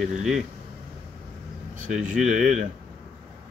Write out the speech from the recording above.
Ele ali, você gira ele.